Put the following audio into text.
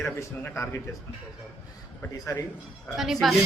అఫీషియల్గా టార్గెట్ చేసుకుని చేశారు. బట్ ఈసారి కానీ సివిలియన్.